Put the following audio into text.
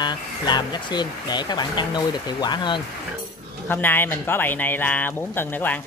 làm vaccine để các bạn chăn nuôi được hiệu quả hơn. Hôm nay mình có bầy này là 4 tuần nè các bạn.